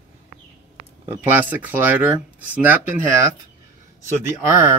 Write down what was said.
The plastic slider snapped in half, so the arm